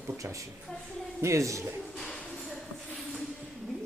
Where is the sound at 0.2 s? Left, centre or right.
Right.